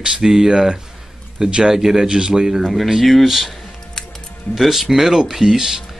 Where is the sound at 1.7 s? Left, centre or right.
Centre.